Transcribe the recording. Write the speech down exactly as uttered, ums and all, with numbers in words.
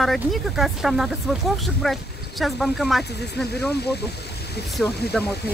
Родник, оказывается, там надо свой ковшик брать. Сейчас в банкомате здесь наберем воду. И все, и домой.